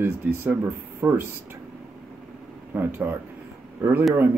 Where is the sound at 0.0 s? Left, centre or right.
Right.